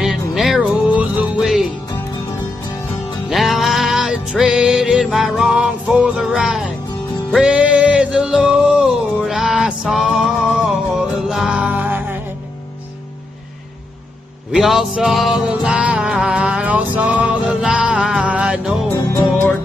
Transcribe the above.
And narrow's the way. Now I traded my wrong for the right. Praise the Lord, I saw the light. We all saw the light, all saw the light. No more.